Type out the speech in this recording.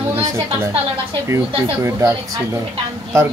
নিচের তলায় পিউ পিউ করে ডাকছিল। তার।